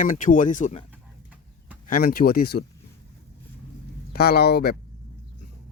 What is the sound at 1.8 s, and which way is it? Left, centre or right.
Speech, left.